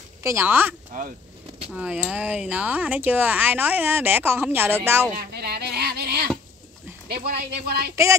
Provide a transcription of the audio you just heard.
Cây nhỏ. Ừ. Trời ơi, nó thấy chưa? Ai nói đẻ con không nhờ được đâu. Đây nè, đây nè, đây nè. Đem qua đây, đem qua đây. Cái đó.